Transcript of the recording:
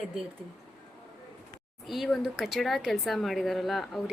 ಇದ್ದೇ ಇರ್ತೀವಿ. ಈ ಒಂದು ಕಚಡ ಕೆಲಸ ಮಾಡಿದಾರಲ್ಲ ಅವ್ರು.